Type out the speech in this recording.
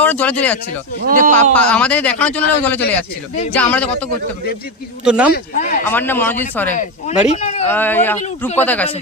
ওরা জলে চলে যাচ্ছিল, যে আমাদের দেখানোর জন্য ওরা জলে চলে যাচ্ছিল যে আমরা যে কত করতে পারি। তোর নাম? আমার নাম মনোজিৎ সরেন। বাড়ি? রূপকথার কাছে।